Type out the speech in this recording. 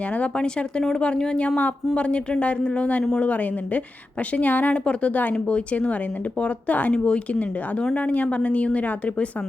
ഞാനത് ആ പണി ശരത്തിനോട് പറഞ്ഞു, ഞാൻ മാപ്പും പറഞ്ഞിട്ടുണ്ടായിരുന്നല്ലോ എന്ന് അനുമോൾ പറയുന്നുണ്ട്. പക്ഷേ ഞാനാണ് പുറത്തത് അനുഭവിച്ചതെന്ന് പറയുന്നുണ്ട്. പുറത്ത് അനുഭവിക്കുന്നുണ്ട്. അതുകൊണ്ടാണ് ഞാൻ പറഞ്ഞത് നീ ഒന്ന് രാത്രി പോയി.